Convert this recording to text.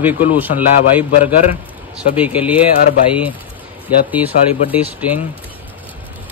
अभी कुलभूषण लाया भाई बर्गर सभी के लिए, और भाई या 30 वाली बड़ी स्टिंग।